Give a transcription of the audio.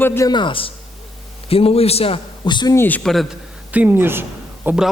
Для нас. Він молився усю ніч перед тим, ніж обрав.